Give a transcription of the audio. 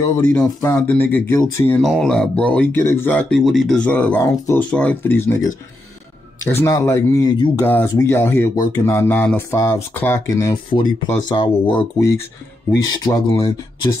Already done found the nigga guilty and all that, bro. He get exactly what he deserved. I don't feel sorry for these niggas. It's not like me and you guys, we out here working our 9 to 5s, clocking in 40 plus hour work weeks. We struggling just